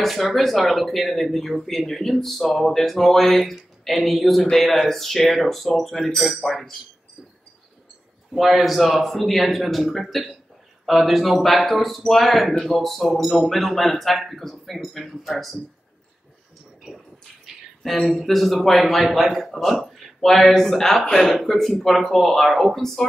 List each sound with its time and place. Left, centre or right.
0.0 s speech: centre
8.4 s speech: centre
17.8 s speech: centre